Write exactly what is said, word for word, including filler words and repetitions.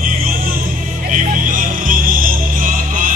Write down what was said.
En la roca.